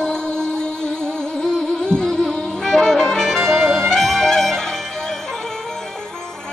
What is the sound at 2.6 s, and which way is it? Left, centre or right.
Saxophone, centre.